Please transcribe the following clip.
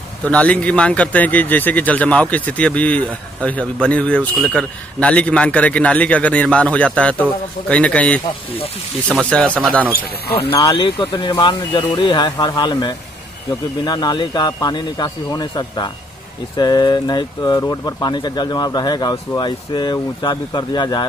तो नाली की मांग करते हैं कि जैसे कि जल जमाव की स्थिति अभी बनी हुई है, उसको लेकर नाली की मांग करें कि नाली का अगर निर्माण हो जाता है तो कहीं ना कहीं इस समस्या का समाधान हो सके। नाली को तो निर्माण जरूरी है हर हाल में, क्योंकि बिना नाली का पानी निकासी हो नहीं सकता। इससे नहीं तो रोड पर पानी का जल जमाव रहेगा, उसको इससे ऊंचा भी कर दिया जाए।